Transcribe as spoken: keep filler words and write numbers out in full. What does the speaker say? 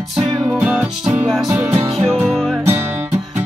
Too much to ask for the cure.